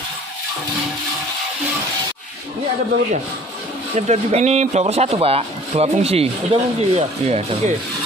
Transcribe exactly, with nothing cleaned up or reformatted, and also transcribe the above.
Ini ada blowernya? Nyedot juga. Ini blower satu, Pak, dua fungsi. Udah fungsi ya? Iya. Oke.